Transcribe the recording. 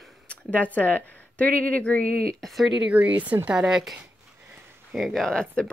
That's a 30 degree synthetic. Here you go. That's the